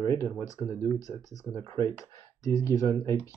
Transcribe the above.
And what's going to do is that it's going to create this given API.